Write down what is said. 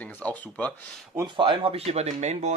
Ding ist auch super. Und vor allem habe ich hier bei dem Mainboard